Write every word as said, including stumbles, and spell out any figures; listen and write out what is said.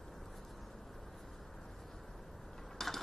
(no speech)